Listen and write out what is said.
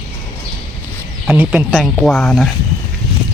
อันนี้เป็นแตงกวานะ